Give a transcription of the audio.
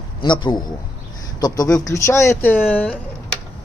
Напругу. Тобто ви включаєте.